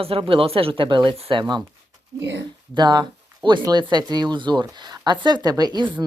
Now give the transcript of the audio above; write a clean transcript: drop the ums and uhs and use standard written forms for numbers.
Зробила, оце ж у тебе лице, мам. Ні. Да. Ось лице твій узор. А це в тебе із.